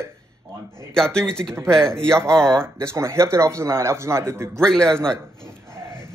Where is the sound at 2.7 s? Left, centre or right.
Right.